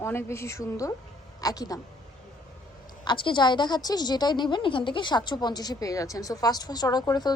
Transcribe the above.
অনেক বেশি সুন্দর, একই দাম। আজকে যাই দেখাচ্ছিস যেটাই নেবেন এখান থেকে 750-এ পেয়ে যাচ্ছেন। So first first order করে ফেলবেন।